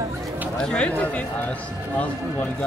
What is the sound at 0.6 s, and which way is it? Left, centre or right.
Speech, centre.